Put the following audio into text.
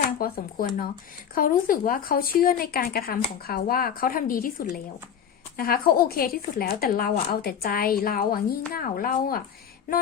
รงพอสมควรเนาะเขารู้สึกว่าเขาเชื่อในการกระทำของเขาว่าเขาทำดีที่สุดแล้ว นะคะเขาโอเคที่สุดแล้วแต่เราอะเอาแต่ใจเราอะงี่เง่าเราอะนอน